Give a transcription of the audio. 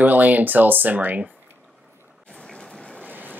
Until simmering.